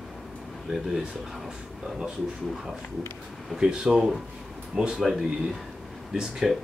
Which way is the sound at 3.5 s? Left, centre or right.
Centre.